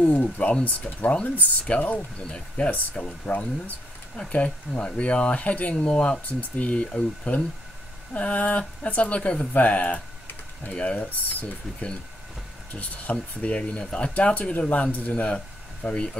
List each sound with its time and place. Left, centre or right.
0.0 s speech: left
8.1 s speech: left
10.7 s speech: centre